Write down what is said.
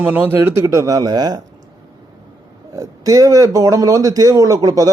நம்ம வந்து எடுத்துக்கிட்டதுனால தேவை இப்போ உடம்புல வந்து தேவை உள்ள கொழுப்பு, அதாவது.